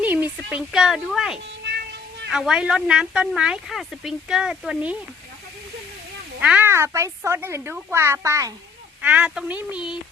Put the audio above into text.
นี่มีสปริงเกอร์ด้วย เอาไว้รดน้ำต้นไม้ค่ะ สปริงเกอร์ตัวนี้ ไปโซนอื่นดูกว่าไป ตรงนี้มี